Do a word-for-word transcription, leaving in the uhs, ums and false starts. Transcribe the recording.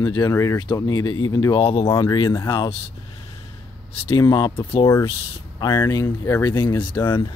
The generators don't need it. Even do all the laundry in the house. Steam mop the floors, ironing, everything is done.